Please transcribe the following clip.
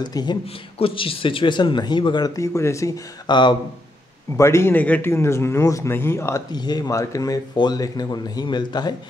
मिलती है, कुछ सिचुएशन नहीं बिगड़ती, कुछ ऐसी बड़ी नेगेटिव न्यूज़ नहीं आती है, मार्केट में फॉल देखने को नहीं मिलता है।